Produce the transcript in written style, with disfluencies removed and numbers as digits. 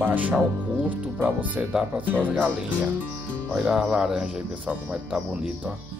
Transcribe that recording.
Baixar o custo para você dar para suas galinhas. Olha a laranja aí, pessoal, como é que tá bonito, ó.